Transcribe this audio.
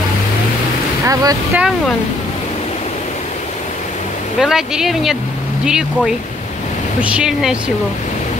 А вот там вон была деревня Дерекой, ущельное село.